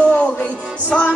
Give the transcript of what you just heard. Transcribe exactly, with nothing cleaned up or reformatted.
Сам.